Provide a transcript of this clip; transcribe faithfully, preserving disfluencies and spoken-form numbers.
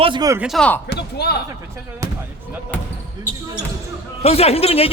지금 괜찮아. 계속 좋아. 교체해줘야 되는 거 아니야? 지났다. 현수야, 힘들면 얘기.